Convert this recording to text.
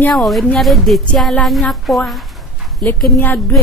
Míawɔ be míabe detia la nyakpɔa, leke míaɖoe.